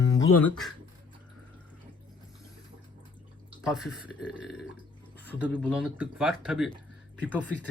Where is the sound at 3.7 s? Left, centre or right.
Centre.